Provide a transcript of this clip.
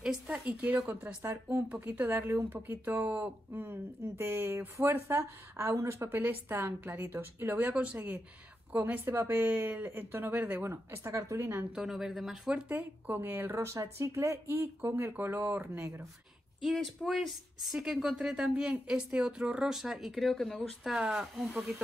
Esta y quiero contrastar un poquito, darle un poquito de fuerza a unos papeles tan claritos. Y lo voy a conseguir con este papel en tono verde, bueno, esta cartulina en tono verde más fuerte, con el rosa chicle y con el color negro. Y después sí que encontré también este otro rosa y creo que me gusta un poquito.